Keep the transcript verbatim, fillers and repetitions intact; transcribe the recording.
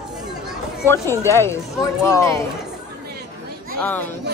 fourteen days. fourteen Whoa. days. Um.